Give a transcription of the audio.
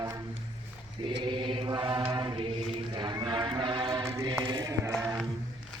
Sīvalī ca mahātheraṃ,